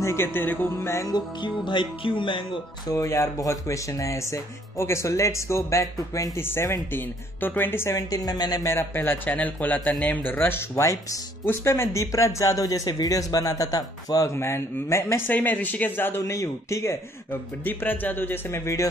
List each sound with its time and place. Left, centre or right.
0.0 s a man's voice: left
0.9 s speech: left
1.4 s music: left
2.9 s speech: left
6.4 s a man's voice: left
7.9 s a woman's voice: left
8.6 s a man's voice: left
10.8 s speech: left
14.3 s a man's voice: left
16.2 s speech: left